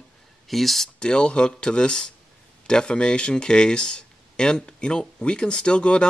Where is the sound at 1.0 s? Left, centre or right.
Centre.